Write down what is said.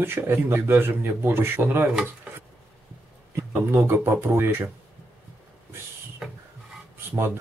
И даже мне больше понравилось. Намного попроще. С